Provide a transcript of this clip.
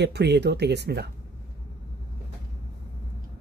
풀이해도 되겠습니다.